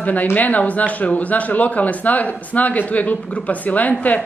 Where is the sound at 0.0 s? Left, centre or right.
Left.